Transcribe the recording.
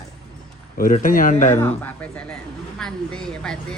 ഒരു വട്ടം ഞാൻ ഉണ്ടായിരുന്നു. മന്തി.